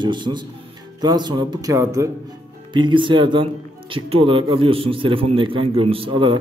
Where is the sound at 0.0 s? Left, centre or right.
Centre.